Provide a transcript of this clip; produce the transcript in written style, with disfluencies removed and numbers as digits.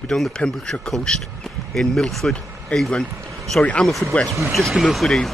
We're down the Pembrokeshire coast in Milford Haven. Sorry, Haverfordwest. We were just in Milford Haven.